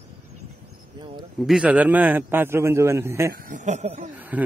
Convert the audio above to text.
20,000मा 5 रोपनी जग्गा।